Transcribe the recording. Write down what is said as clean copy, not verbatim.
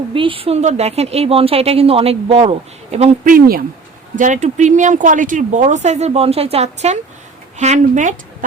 খুবই সুন্দর। দেখেন এই বনসাইটা কিন্তু অনেক বড় এবং প্রিমিয়াম। যারা একটু প্রিমিয়াম কোয়ালিটির বড় সাইজের বনসাই চাচ্ছেন হ্যান্ডমেড,